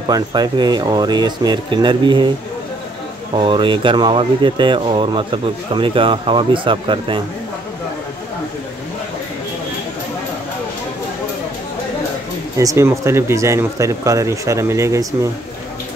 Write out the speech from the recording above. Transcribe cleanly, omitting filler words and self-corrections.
0.5 है और ये इसमें एयर क्लीनर भी है और ये गर्म हवा भी देते हैं और मतलब कमरे का हवा भी साफ़ करते हैं। इसमें मुख्तलिफ डिज़ाइन, मुख्तलिफ कलर इंशाअल्लाह मिलेगा इसमें।